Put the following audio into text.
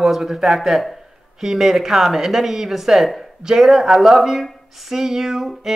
Was with the fact that he made a comment. And then he even said, Jada, I love you. See you.